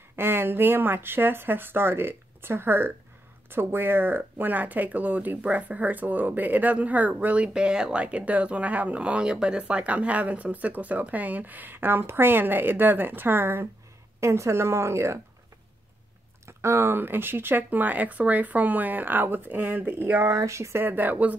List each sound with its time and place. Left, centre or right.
0.1 s speech: right
16.4 s speech: right
20.4 s speech: right
20.8 s speech: right